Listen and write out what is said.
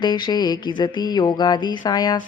देशे एकी जती योगादी सायासे.